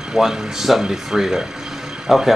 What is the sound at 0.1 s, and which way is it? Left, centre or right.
Speech, centre.